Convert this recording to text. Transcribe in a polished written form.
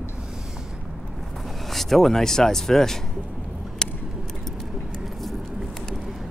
Still a nice size fish.